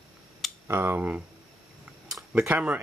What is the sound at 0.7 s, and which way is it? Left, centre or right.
Speech, right.